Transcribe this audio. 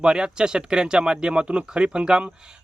बऱ्याचशा शेतकऱ्यांच्या माध्यमातून खरीप हंगाम.